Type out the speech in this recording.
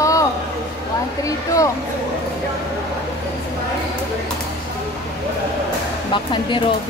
1-3-2. Backhand ni Robby.